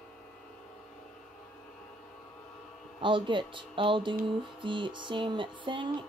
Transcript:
I'll do the same thing.